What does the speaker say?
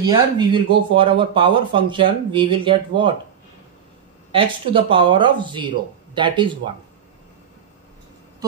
Here we will go for our power function, we will get what? X to the power of 0, that is 1.